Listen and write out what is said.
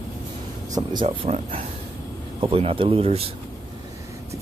Somebody's out front. Hopefully not the looters.